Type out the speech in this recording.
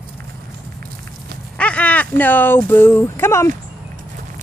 No, boo. Come on.